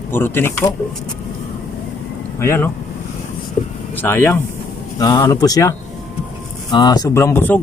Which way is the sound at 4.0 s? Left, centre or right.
Centre.